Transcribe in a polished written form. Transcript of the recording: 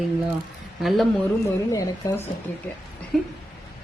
நல்லா மொறு மொறுன்னு எனக்காக சுட்டிருக்கேன்.